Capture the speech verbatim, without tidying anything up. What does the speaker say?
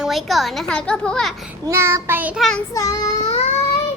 ไว้ก่อนนะคะ ก็เพราะว่านางไปทางซ้าย